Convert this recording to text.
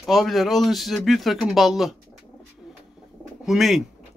Abiler alın size bir takım ballı. Humeyn.